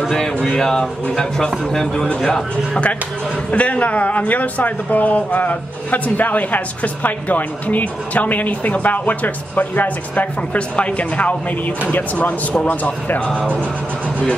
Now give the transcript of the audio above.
Day, and we have trust in him doing the job. Okay. Then on the other side of the ball, Hudson Valley has Chris Pike going. Can you tell me anything about what you guys expect from Chris Pike and how maybe you can get some runs, score runs off of him? We